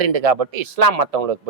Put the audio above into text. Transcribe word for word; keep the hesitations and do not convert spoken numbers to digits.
కాబట్టి ఇస్లాం మతంలోకి.